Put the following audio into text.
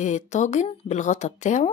الطاجن بالغطا بتاعه.